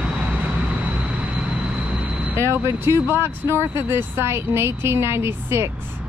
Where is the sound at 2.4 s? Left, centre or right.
Right.